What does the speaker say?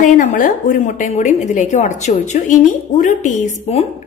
നമ്മൾ ഒരു മുട്ടയും കൂടിയും ഇതിലേക്ക് ഉടച്ചു ഒഴിച്ചു. ഇനി 1 ടീസ്പൂൺ